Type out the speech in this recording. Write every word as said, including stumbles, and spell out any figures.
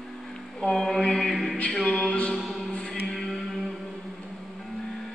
Only a chosen few.